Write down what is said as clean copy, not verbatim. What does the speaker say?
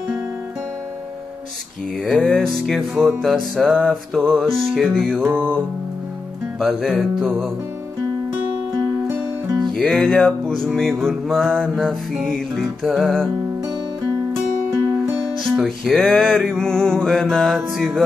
Σκιές και φώτα σ' αυτό σχέδιο μπαλέτο, γέλια που σμίγουν μ' αναφίλητα, στο χέρι μου ένα τσιγάρο.